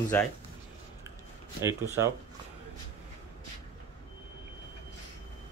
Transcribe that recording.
যায়। এইটো চাওক।